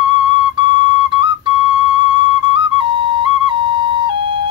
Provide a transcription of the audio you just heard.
(no speech)